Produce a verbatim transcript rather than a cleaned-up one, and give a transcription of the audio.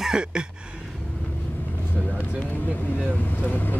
So y'all tell me link me them. Tell me pull.